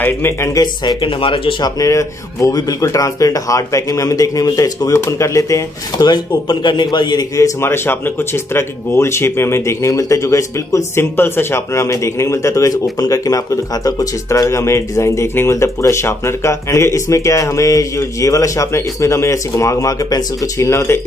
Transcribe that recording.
Side में। And guys second हमारा जो शार्पनर है वो भी बिल्कुल transparent hard packing में हमें देखने को मिलता है। इसको भी ओपन कर लेते हैं। तो गाइस ओपन करने के बाद ये देखिए गाइस हमारा शार्पनर कुछ इस तरह की गोल शेप में हमें देखने को मिलता है, जो गाइस बिल्कुल सिंपल सा शार्पनर हमें देखने को मिलता है। तो गाइस ओपन करके मैं आपको दिखाता हूँ, कुछ इस तरह का हमें डिजाइन देखने को मिलता है पूरा शार्पनर का। एंड इसमें क्या है, हमें जो ये वाला शार्पनर इसमें तो हमें ऐसे घुमा घुमा के पेंसिल को छीलना होता है।